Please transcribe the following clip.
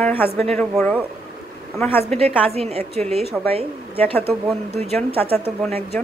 হাজব্যান্ডেরও বড়, আমার হাজব্যান্ডের কাজিন অ্যাকচুয়ালি সবাই, জ্যাঠাতো বোন দুইজন, চাচাতো বোন একজন।